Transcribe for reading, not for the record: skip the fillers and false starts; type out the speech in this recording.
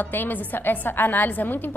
tem, mas essa análise é muito importante.